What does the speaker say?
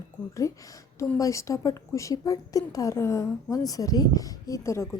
ಕೊಡ್ರಿ, ತುಂಬ ಇಷ್ಟಪಟ್ಟು ಖುಷಿಪಟ್ಟು ತಿಂತಾರೆ. ಒಂದು ಸರಿ ಈ ಥರ.